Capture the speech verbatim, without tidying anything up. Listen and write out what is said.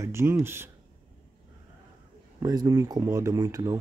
Mas não me incomoda muito não.